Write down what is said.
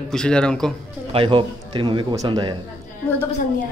पूछा जा रहा है उनको। I hope तेरी मम्मी को पसंद आया है। मुझे तो पसंद नहीं आया।